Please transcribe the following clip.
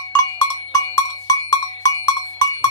(no speech)